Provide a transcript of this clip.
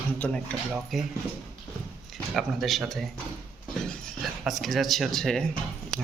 নতুন একটা ব্লগে আপনাদের সাথে। আজকে যাচ্ছি হচ্ছে।